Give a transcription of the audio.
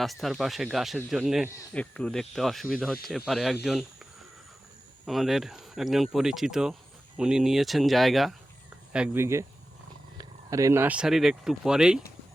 রাস্তার পাশে গাছের জন্যে একটু দেখতে অসুবিধা হচ্ছে। এপারে একজন আমাদের একজন পরিচিত, উনি নিয়েছেন জায়গা 1 বিঘে। আর এই নার্সারির একটু পরেই।